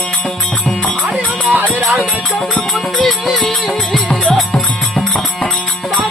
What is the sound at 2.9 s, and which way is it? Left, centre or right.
Music, centre.